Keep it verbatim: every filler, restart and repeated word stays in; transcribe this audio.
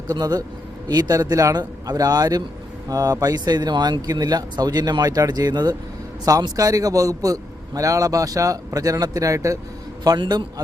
നടക്കുന്നത് ഈ തരത്തിലാണ്. അവരാരും ആ, പൈസ ഇതിന് വാങ്ങിക്കുന്നില്ല, സൗജന്യമായിട്ടാണ് ചെയ്യുന്നത്. സാംസ്കാരിക വകുപ്പ് മലയാള ഭാഷാ പ്രചരണത്തിനായിട്ട് ഫണ്ടും.